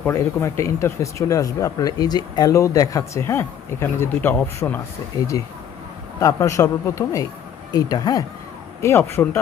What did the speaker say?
পর এরকম একটা ইন্টারফেস চলে আসবে। আপনারা এই যে অ্যালো দেখাচ্ছে, হ্যাঁ, এখানে যে দুইটা অপশন আছে এই যে, তা আপনার সর্বপ্রথম এইটা, হ্যাঁ, এই অপশনটা।